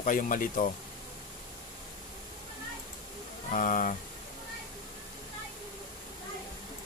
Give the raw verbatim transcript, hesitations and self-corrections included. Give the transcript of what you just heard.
Kayong malito. Ah... Uh,